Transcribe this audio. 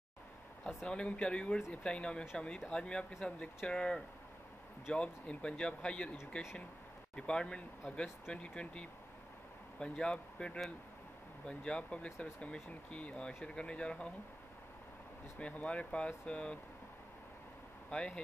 अस्सलाम वालेकुम प्यारे viewers, apply now में खुशामदीद। आज मैं आपके साथ lecturer jobs in Punjab Higher Education Department August 2020 Punjab Federal Punjab Public Service Commission की शेयर करने जा रहा हूँ, जिसमें हमारे पास आए हैं।